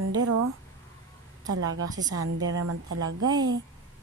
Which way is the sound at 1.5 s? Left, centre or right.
Right.